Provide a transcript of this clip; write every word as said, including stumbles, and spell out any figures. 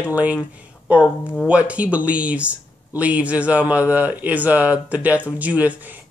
Handling, or what he believes leaves is um uh, the is uh the death of Judith.